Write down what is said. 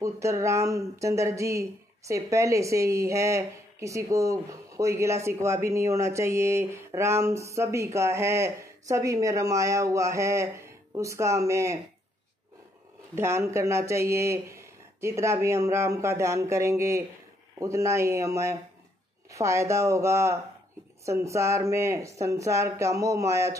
पुत्र रामचंद्र जी से पहले से ही है। किसी को कोई गिला शिकवा भी नहीं होना चाहिए। राम सभी का है, सभी में रमाया हुआ है, उसका हमें ध्यान करना चाहिए। जितना भी हम राम का ध्यान करेंगे उतना ही हमें फ़ायदा होगा। संसार में संसार का मोह माया।